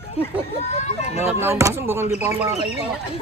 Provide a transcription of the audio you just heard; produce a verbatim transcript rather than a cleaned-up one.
Malak na akong baso, mukhang di pa ako makakainom.